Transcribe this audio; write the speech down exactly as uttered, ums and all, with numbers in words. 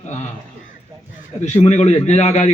ಋಷಿಮುನಿಗಳು ಯಜ್ಞಯಾಗಾದಿ.